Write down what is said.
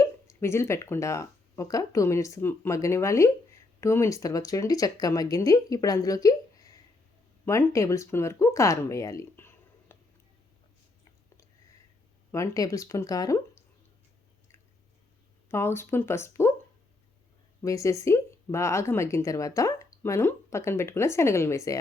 Whistle పెట్టకుండా ఒక 2 minutes మగ్గనివ్వాలి. 2 మినిట్స్ తర్వాత చూడండి చక్కగా మగ్గింది. ఇప్పుడు అందులోకి 1 టేబుల్ స్పూన్ వరకు కారం వేయాలి. 1 టేబుల్ స్పూన్ కారం, పావు స్పూన్ పసుపు వేసేసి బాగా మగ్గిన తర్వాత మనం పక్కన పెట్టుకున్న శనగలను వేసేయాలి.